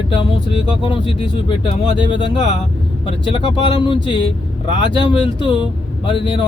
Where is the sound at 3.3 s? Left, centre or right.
Centre.